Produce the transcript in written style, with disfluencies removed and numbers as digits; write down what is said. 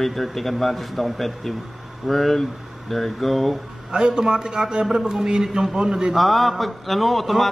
Take advantage of the competitive world. There you go. Ay, automatic ata yan, pre, pag umiinit yung phone, nadidetect Ah, pag ano, automatic.